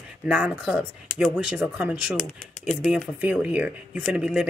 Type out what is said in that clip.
Nine of Cups. Your wishes are coming true. It's being fulfilled here. You finna be living.